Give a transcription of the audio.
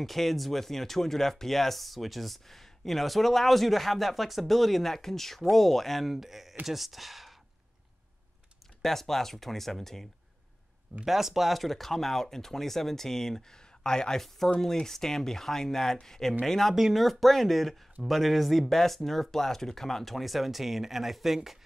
Kids with, you know, 200 FPS, which is, you know, so it allows you to have that flexibility and that control, and just best blaster of 2017. Best blaster to come out in 2017. I firmly stand behind that. It may not be Nerf branded, but it is the best Nerf blaster to come out in 2017. And I think